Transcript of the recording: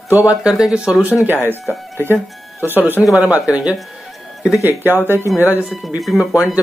तो अब बात करते हैं कि सॉल्यूशन क्या है इसका, ठीक है। तो सॉल्यूशन के बारे में बात करेंगे कि देखिए क्या होता है कि मेरा जैसे कि बीपी में पॉइंट जब